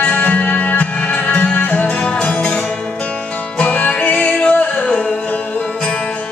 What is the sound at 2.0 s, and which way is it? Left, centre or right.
Music, centre.